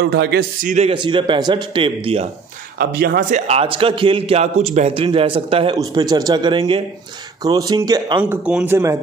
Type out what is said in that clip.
उठा के सीधे के सीधे 65 टेप दिया। अब यहां से आज का खेल क्या कुछ बेहतरीन रह सकता है उस पर चर्चा करेंगे। क्रॉसिंग के अंक कौन से महत्वपूर्ण।